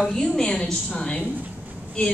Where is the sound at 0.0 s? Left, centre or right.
Centre.